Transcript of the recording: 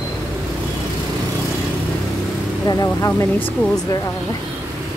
I don't know how many schools there are.